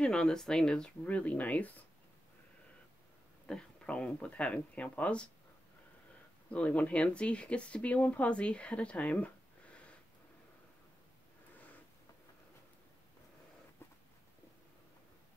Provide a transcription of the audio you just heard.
On this thing is really nice. The problem with having hand paws. There's only one handsy gets to be one pawsy at a time.